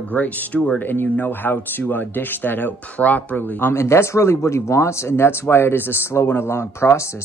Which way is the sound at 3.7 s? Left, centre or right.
Left.